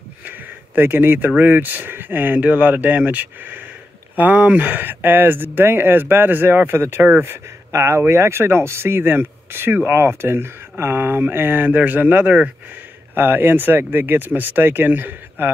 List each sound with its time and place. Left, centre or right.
0.2 s a sound: right
1.3 s speech: right
13.1 s speech: right